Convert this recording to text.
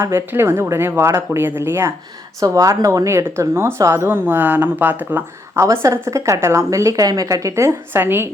வெற்றிலை வந்து உடனே வாடக்கூடியது இல்லையா? ஸோ வாடின உடனே எடுத்துடணும். ஸோ அதுவும் நம்ம பார்த்துக்கலாம். அவசரத்துக்கு கட்டலாம். வெள்ளிக்கிழமை கட்டிட்டு சனி